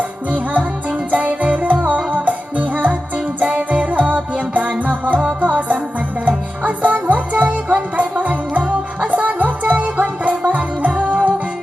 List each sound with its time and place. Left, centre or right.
0.3 s music: right